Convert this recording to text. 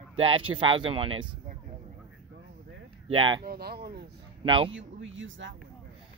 The F2000 one is. Yeah. No, that one is. No. We use that one.